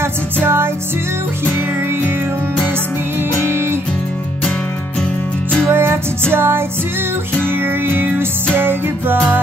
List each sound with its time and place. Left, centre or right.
0.4 s music: right
5.7 s music: right